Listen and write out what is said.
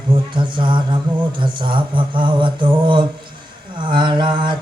พุทธัสสะนะโมตัสสะภะคะวะโต อะระหะ